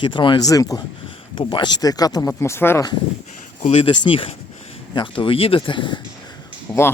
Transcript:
Трамвай взимку. Побачите, яка там атмосфера, коли йде сніг. Як то ви їдете? Вам.